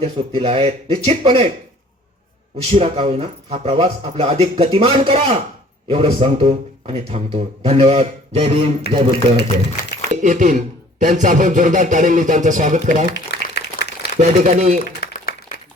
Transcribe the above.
सोबतीला आहेत. निश्चितपणे उशिरा का होईना हा प्रवास आपला अधिक गतिमान करा, एवढंच सांगतो आणि थांबतो. धन्यवाद. जय भीम, जय बुद्ध, जय. येतील, त्यांचं आपण जोरदार टाळ्यांनी त्यांचं स्वागत करा. या ठिकाणी.